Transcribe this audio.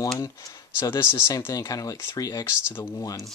1. So this is the same thing, kind of like 3x to the 1.